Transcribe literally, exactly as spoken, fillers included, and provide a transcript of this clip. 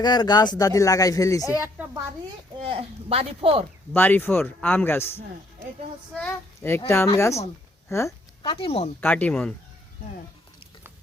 গাছ দাদি লাগাই ফেলিছে। এই একটা বাড়ি, এ, বাড়ি ফোর। বাড়ি ফোর আম গাছ। হ্যাঁ, এটা হচ্ছে একটা আম গাছ। কাটিমন। হ্যাঁ, কাটিমন। কাটিমন। হ্যাঁ।